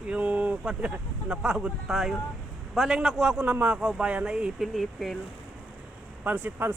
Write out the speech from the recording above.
Yung napagod tayo. Baling nakuha ko na mga kaubayan ay ipil-ipil. Pansit.